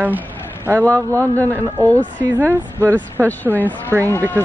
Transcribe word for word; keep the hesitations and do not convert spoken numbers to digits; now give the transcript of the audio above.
I love London in all seasons, but especially in spring because